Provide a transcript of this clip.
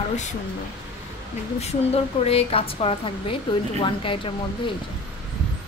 আরও সুন্দর, একদম সুন্দর করে কাজ করা থাকবে 21 ক্যারেটের মধ্যে। এইটা।